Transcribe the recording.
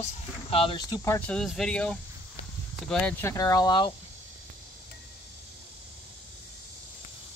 There's two parts of this video, so go ahead and check it all out.